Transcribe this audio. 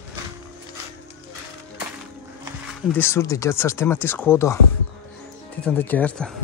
འདི་ཟུར་དེ་རྒྱ་ཚར་དེ་མ་ཏིས་ཁོ་དོ། དེ་ད་ལྟ་རྒྱ་ཡར་ད།